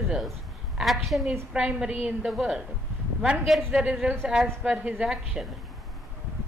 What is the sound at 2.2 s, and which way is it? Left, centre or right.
Speech, centre.